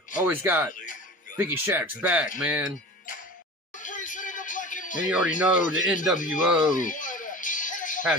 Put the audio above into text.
Always got Biggie Shaq's back, man. And you already know the NWO has